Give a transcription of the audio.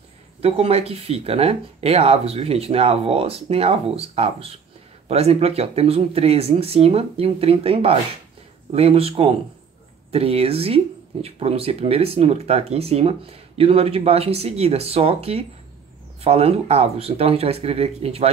Então, como é que fica, né? É avos, viu, gente? Não é avós nem avós, avos. Por exemplo, aqui, ó, temos um 13 em cima e um 30 embaixo. Lemos como 13, a gente pronuncia primeiro esse número que está aqui em cima e o número de baixo em seguida, só que falando avos. Então, a gente vai escrever aqui, a gente vai